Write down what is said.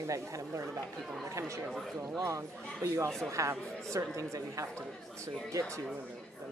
That you kind of learn about people and their chemistry as you go along, but you also have certain things that you have to get to in the